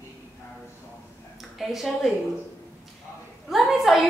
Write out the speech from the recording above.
Hey, Shelly, let me tell you.